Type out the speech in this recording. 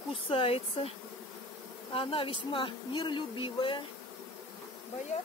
Кусается. Она весьма миролюбивая. Боятся.